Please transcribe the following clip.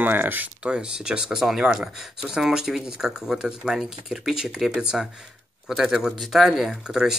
Что я сейчас сказал, неважно. Собственно, вы можете видеть, как вот этот маленький кирпичик крепится к вот этой вот детали, которая